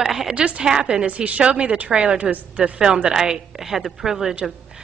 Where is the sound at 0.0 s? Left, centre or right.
Centre.